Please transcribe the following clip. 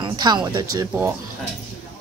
看我的直播。